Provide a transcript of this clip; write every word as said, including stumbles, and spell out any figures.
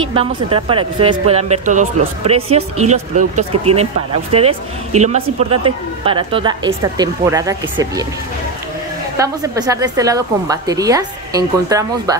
Vamos a entrar para que ustedes puedan ver todos los precios y los productos que tienen para ustedes y lo más importante para toda esta temporada que se viene. Vamos a empezar de este lado con baterías. Encontramos